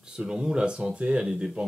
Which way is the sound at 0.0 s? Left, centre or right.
Centre.